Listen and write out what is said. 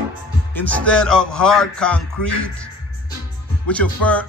Instead of hard concrete, which